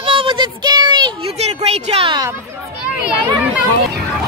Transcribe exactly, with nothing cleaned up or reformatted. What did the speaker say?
Was it scary? You did a great job. Scary. I